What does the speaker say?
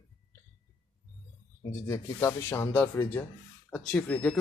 जी देखिए काफ़ी शानदार फ्रिज है, अच्छी फ्रिज है।